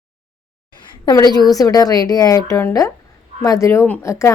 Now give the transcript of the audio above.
നമ്മുടെ ജ്യൂസ് ഇവിടെ റെഡി ആയിട്ടുണ്ട്. മധുരവും ഒക്കെ.